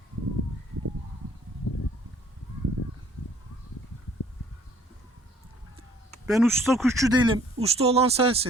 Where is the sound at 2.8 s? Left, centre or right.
Left.